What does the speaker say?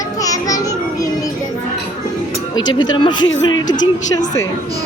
ওইটার ভিতরে আমার ফেভারিট জিনিস আছে।